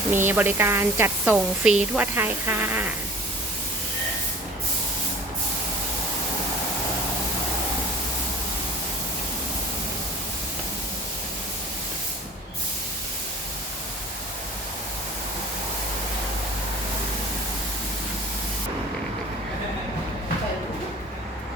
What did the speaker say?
มีบริการจัดส่งฟรีทั่วไทยค่ะ